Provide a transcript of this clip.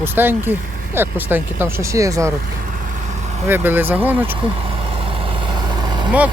Пустенькі, як пустенькі, там щось є зародки. Вибили загоночку.